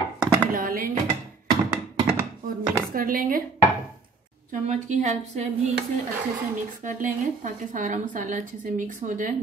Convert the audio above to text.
हिला लेंगे और मिक्स कर लेंगे। चम्मच की हेल्प से भी इसे अच्छे से मिक्स कर लेंगे ताकि सारा मसाला अच्छे से मिक्स हो जाए।